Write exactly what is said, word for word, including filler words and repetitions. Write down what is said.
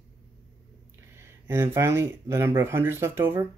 And then finally, the number of hundreds left over.